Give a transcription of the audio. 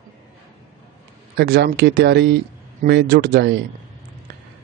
Exam की तैयारी में जुट जाएं।